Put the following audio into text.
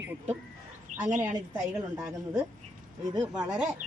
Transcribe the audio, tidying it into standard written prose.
പൊട്ടും. അങ്ങനെയാണ് ഇത് തൈകൾ ഉണ്ടാകുന്നത്. ഇത് വളരെ